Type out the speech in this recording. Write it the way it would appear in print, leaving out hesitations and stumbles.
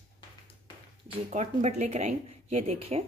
जी cotton बड लेकर आई हूँ, ये देखिए।